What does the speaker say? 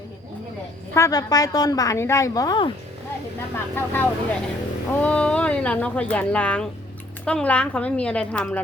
นี่แหละ ถ้าจะไปตอนบ่ายนี้ได้บ่ ได้เห็ดน้ำหมากเท่าๆ นี่แหละ โอ้ นี่แหละเนาะ ขยันล้าง ต้องล้าง เขาไม่มีอะไรทำแล้ว